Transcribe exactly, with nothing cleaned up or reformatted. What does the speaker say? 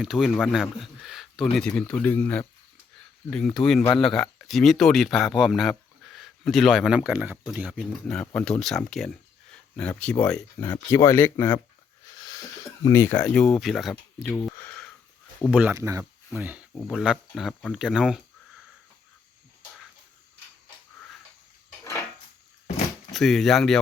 Two in one นะครับ ตัวนี้ที่เป็นตัวดึงนะครับ ดึง two in one แล้วก็ที่มีตัวดีดผ้าพร้อมนะครับ มันที่ลอยมาน้ำกันนะครับ ตัวนี้ครับเป็นนะครับ control สามแกน นะครับคีย์บอยนะครับคีย์บอยเล็กนะครับ มันนี่ก็อยู่พี่ละครับ อยู่ อุบลรัตน์นะครับมันนี่อุบลรัตน์นะครับขอนแก่นเฮา ซื้ออย่างเดียว